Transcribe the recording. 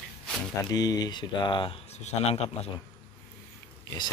Yang tadi sudah susah nangkap Mas Bro. Geser.